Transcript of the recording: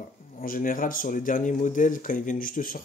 En général, sur les derniers modèles, quand ils viennent juste de sortir,